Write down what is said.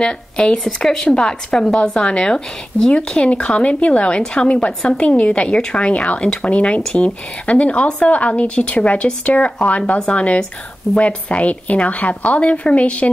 A subscription box from Bausano, you can comment below and tell me what's something new that you're trying out in 2019. And then also I'll need you to register on Bausano's website, and I'll have all the information